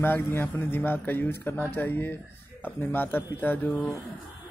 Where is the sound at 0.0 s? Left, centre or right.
Left.